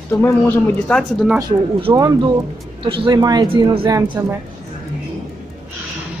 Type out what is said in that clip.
То ми можемо дістатися до нашого ужонду, то що займається іноземцями.